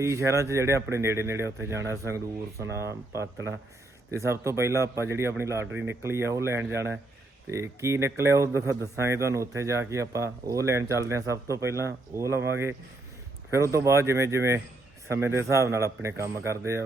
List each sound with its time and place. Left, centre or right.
0.0 s speech: centre
13.5 s speech: centre